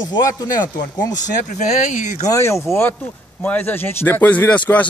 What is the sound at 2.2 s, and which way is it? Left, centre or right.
Speech, left.